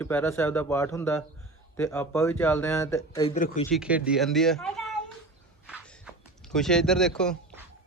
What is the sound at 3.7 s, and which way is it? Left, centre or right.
Speech, centre.